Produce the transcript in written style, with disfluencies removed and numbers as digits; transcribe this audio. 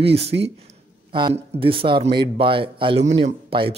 PVC, and these are made by aluminum pipes.